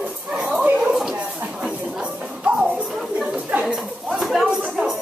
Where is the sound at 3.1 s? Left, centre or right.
Centre.